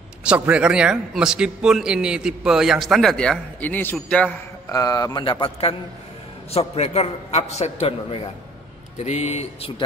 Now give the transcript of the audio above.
Shockbreakernya, meskipun ini tipe yang standar ya, ini sudah mendapatkan shockbreaker upside down mereka. Jadi sudah